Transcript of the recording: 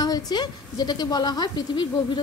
হয়েছে, যেটাকে বলা হয় পৃথিবীর গভীর।